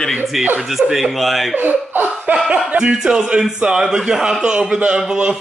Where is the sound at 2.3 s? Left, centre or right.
Centre.